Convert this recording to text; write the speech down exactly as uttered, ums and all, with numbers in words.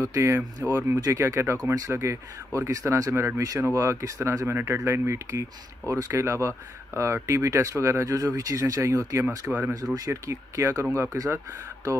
होते हैं और मुझे क्या क्या डॉक्यूमेंट्स लगे और किस तरह से मेरा एडमिशन हुआ, किस तरह से मैंने डेडलाइन मीट की और उसके अलावा T B test वगैरह जो जो भी चीज़ें चाहिए होती हैं, मैं उसके बारे में ज़रूर शेयर की, किया करूँगा आपके साथ। तो।